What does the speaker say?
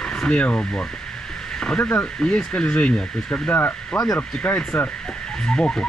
С левого борта. Вот это и есть скольжение. То есть, когда планер обтекается сбоку.